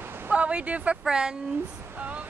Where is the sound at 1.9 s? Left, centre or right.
Right.